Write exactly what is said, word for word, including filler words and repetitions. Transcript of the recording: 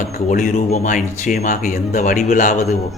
உனக்கு ஒளி ரூபமாய் நிச்சயமாக எந்த வடிவிலாவது.